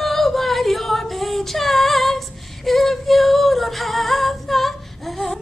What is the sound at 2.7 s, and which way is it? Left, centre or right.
Female singing, centre.